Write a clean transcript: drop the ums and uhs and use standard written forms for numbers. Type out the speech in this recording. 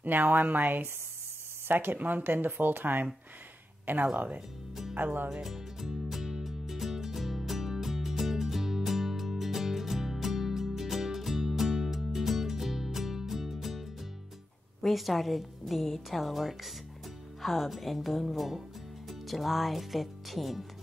Now I'm my second month into full-time, and I love it. I love it. We started the TeleWorx hub in Boonville July 15th.